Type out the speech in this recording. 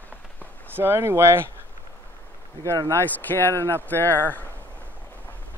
So anyway, we got a nice cannon up there.